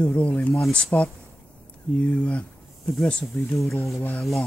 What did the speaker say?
Do it all in one spot. You progressively do it all the way along.